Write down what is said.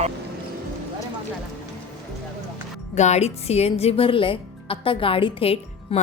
गाडीत CNG भरलंय, आता गाडी थेट.